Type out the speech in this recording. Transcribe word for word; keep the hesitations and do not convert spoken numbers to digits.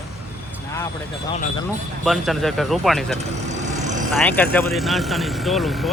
આ આપણે છે ભાવનગરનું બંસન સર્કલ, રૂપાણી સર્કલ. આ છે બધી નાસ્તાની સ્ટોલ.